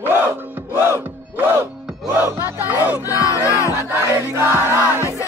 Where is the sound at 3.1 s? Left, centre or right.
Left.